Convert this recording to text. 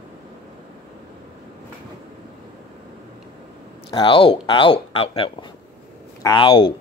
Ow, ow, ow, ow. Ow.